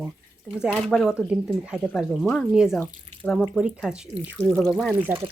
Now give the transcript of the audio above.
তো বলছে একবারে অত ডিম তুমি খাইতে পারবে মা, নিয়ে যাও। তবে আমার পরীক্ষা শুরু হবে মা, আমি যাতে।